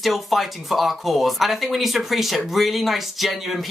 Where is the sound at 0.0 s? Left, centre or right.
Centre.